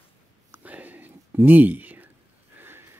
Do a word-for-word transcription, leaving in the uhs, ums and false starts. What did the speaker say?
Nii.